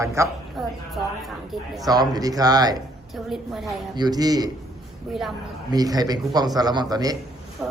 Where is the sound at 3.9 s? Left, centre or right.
Centre.